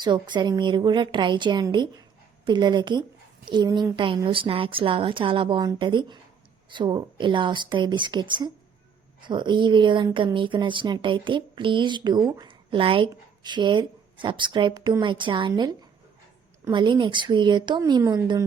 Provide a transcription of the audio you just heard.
So ఒకసారి మీరు కూడా ట్రై చేయండి. పిల్లలకి ఈవినింగ్ టైంలో స్నాక్స్ లాగా చాలా బాగుంటుంది. సో ఇలా వస్తాయి బిస్కెట్స్. సో ఈ వీడియో కనుక మీకు నచ్చినట్టయితే please do like, share, subscribe to my channel. మళ్ళీ నెక్స్ట్ వీడియోతో మీ ముందు.